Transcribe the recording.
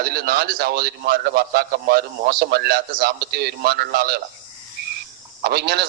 അതിൽ 4 സഹോദരിമാരുടെ ഭർത്താക്കന്മാരും മോശമല്ലാത്ത സാമ്പത്തിക വരുമാനമുള്ള ആളുകളാണ്. അപ്പൊ ഇങ്ങനെ